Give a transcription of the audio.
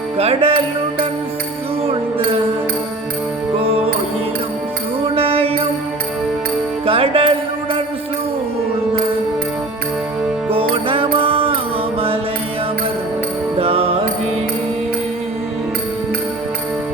கடலுடன் சூழ்ந்த கோயிலும் சுனையும் கடலுடன் சூழ்ந்த கோணமாமலை அமர்ந்தானே.